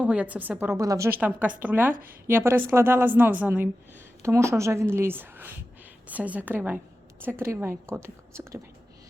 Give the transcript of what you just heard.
Я це все поробила вже ж там в каструлях, я перескладала знов за ним, тому що вже він ліз. Все, закривай. Закривай, котик, закривай.